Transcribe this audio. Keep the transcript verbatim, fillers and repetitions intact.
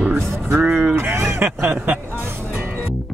We're screwed.